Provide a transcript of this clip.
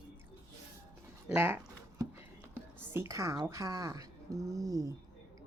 และ สีขาวค่ะ นี่